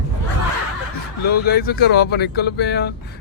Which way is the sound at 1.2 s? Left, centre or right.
Left.